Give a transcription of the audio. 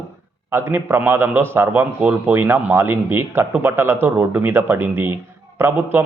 అగ్ని ప్రమాదంలో సర్వం కోల్పోయిన మాలిన్ బి కట్టుబట్టలతో రోడ్డు మీద పడింది. ప్రభుత్వం.